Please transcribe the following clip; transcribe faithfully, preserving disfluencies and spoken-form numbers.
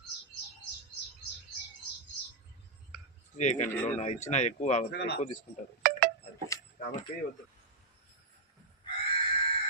చేయకండి లోన్ ఇచ్చినా ఎక్కువ ఎక్కువ తీసుకుంటారు కాబట్టి వద్దు.